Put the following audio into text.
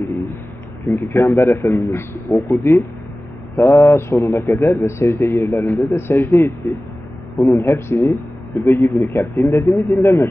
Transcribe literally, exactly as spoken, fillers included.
Çünkü Peygamber Efendimiz okudu ta sonuna kadar ve secde yerlerinde de secde etti. Bunun hepsini Übey ibn Ka'b dinledi mi dinlemedi.